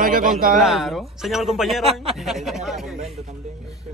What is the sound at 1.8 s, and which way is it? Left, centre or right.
Speech, right.